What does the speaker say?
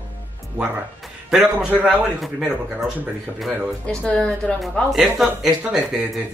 Guarra. Pero como soy Raúl, elijo primero, porque Raúl siempre elige primero esto. ¿Esto de dónde te lo has sacado? Esto desde.